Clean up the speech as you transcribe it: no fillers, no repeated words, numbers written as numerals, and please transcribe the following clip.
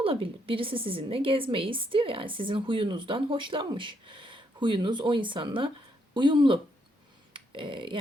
Olabilir. Birisi sizinle gezmeyi istiyor. Yani sizin huyunuzdan hoşlanmış. Huyunuz o insanla uyumlu.